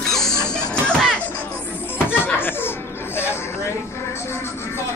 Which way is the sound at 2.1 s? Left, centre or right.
Left.